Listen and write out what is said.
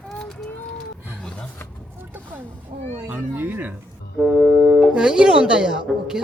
아, 귀여워. 이거 뭐냐? 어떡하냐. 안 움직이네. 야, 이리 온다, 야.